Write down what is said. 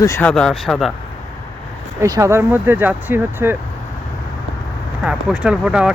সাদা আর সাদা, এই সাদার মধ্যে যাচ্ছি হচ্ছে, হ্যাঁ, পোস্টাল ফোটো।